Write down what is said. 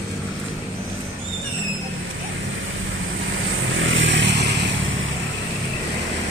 (no speech)